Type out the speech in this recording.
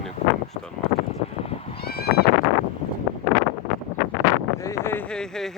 Yine koymuşlar maketini. Hey hey hey hey.